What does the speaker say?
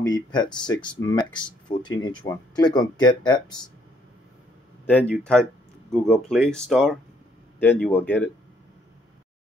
Mi Pad 6 Max 14-inch one. Click on Get Apps, then you type Google Play Store, then you will get it.